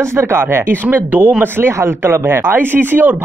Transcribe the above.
दरकार है। इसमें दो मसले हल तलब हैं। आईसीसी और।